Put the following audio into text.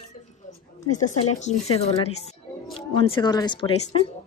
Esta sale a 15 dólares. 11 dólares por esta.